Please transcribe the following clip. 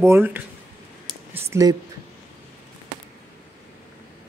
Bolt slip.